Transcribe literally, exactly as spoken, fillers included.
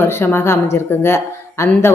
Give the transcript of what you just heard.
வருஷமாக அமைஞ்சிருக்குங்க. அந்த.